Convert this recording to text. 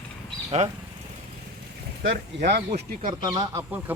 हां, तर ह्या गोष्टी करताना आपण.